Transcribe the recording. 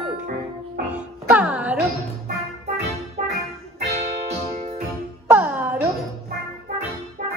Paro. Paro.